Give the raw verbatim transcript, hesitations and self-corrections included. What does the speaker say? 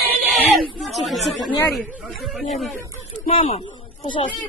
Тихо, тихо, не ори, не ори. Мама, пожалуйста.